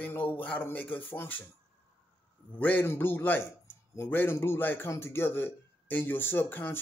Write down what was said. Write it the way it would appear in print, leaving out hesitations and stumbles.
They know how to make us function. Red and blue light. When red and blue light come together in your subconscious.